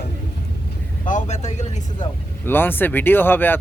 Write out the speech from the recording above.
পাও ব্যথা হয়ে গেলে নিচে যাও। লঞ্চে ভিডিও হবে। আর।